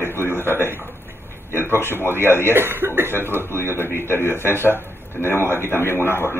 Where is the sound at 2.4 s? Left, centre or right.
Right.